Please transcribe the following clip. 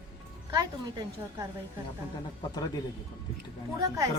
काय तुम्ही त्यांच्यावर कारवाई करता? आपण त्यांना पत्र दिले की प्रत्येक ठिकाणी. पुढं काय?